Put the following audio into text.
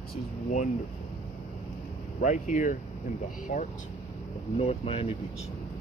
This is wonderful. Right here in the heart of North Miami Beach.